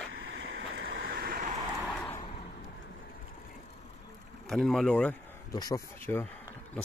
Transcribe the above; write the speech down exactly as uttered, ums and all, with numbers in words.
Tani në malore do shoh që.